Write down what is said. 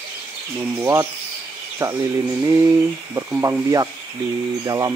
Membuat cak lilin ini berkembang biak di dalam.